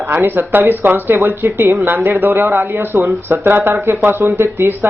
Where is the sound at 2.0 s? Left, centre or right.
Right.